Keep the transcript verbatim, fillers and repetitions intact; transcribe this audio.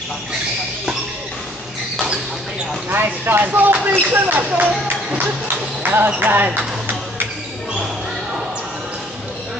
Nice, John. So patient ah, so. Well done.